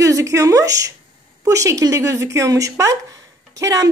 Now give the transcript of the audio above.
Gözüküyormuş? Bu şekilde gözüküyormuş. Bak Kerem.